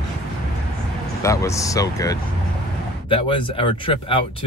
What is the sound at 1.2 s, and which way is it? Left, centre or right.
Speech, centre.